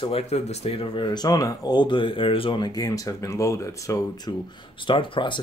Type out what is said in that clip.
Selected the state of Arizona, all the Arizona games have been loaded. So to start processing